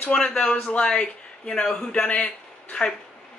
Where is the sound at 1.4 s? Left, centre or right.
Centre.